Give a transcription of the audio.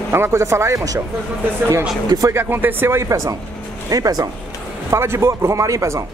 Alguma coisa a falar aí, Manchão? O que foi que aconteceu aí, Pezão? Hein, Pezão? Fala de boa pro Romarinho, Pezão.